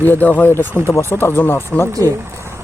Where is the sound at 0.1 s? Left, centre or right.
Left.